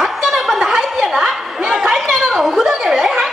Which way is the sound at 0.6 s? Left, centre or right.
Centre.